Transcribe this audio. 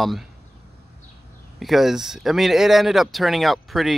Because, I mean, it ended up turning out